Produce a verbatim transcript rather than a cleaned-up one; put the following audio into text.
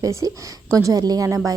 చెప్పేసి కొంచెం ఎర్లీగానే బయలుదేరాము.